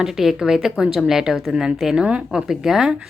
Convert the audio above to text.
Quantity ఎక్కువైతే కొంచెం late అవుతుంది అంతేను, ఓపిగ్గా.